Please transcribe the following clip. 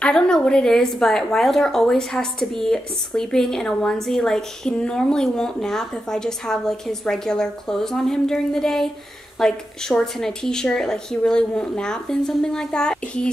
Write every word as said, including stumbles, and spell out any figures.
I don't know what it is, but Wylder always has to be sleeping in a onesie. Like, he normally won't nap if I just have like his regular clothes on him during the day, like shorts and a t-shirt. Like, he really won't nap in something like that. He